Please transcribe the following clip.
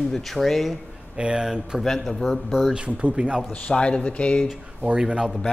The tray and prevent the birds from pooping out the side of the cage or even out the back.